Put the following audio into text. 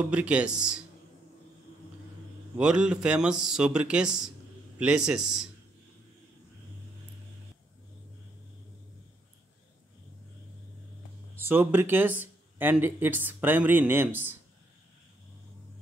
Sobriquets. World famous sobriquets places. Sobriquets and its primary names.